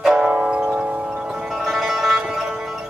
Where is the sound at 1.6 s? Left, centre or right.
Centre.